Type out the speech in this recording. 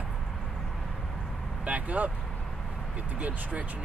Back up, get the good stretch in